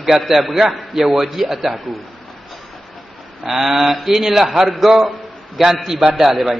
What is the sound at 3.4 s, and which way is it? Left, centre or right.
A man's voice, centre.